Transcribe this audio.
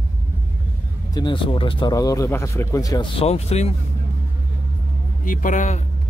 Tienen su restaurador de bajas frecuencias Soundstream. Y para